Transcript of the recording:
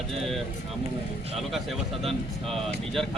આજે અમુ તાલુકા સેવા સદન નિઝર.